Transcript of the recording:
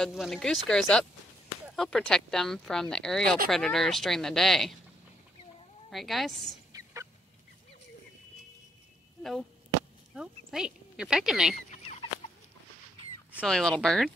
When the goose grows up, he'll protect them from the aerial predators during the day. Right, guys? Hello. Oh, hey, you're pecking me. Silly little bird.